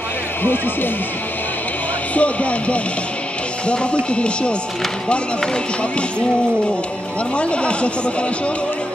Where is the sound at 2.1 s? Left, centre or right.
Left.